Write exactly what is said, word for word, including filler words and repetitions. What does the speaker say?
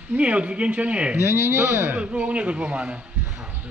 Nie, od wygięcia nie. Nie, nie, nie. To już było u niego złamane.